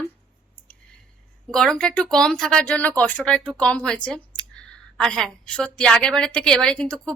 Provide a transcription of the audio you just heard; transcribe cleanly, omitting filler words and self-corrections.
গরমটা একটু কম থাকার জন্য কষ্টটা একটু কম হয়েছে। আর হ্যাঁ, সত্যি আগের বারের থেকে এবারে কিন্তু খুব।